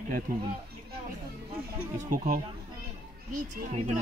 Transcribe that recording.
क्या थूकना? इसको खाओ। थूकना।